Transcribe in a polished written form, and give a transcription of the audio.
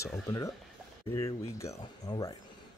So open it up. Here we go. All right.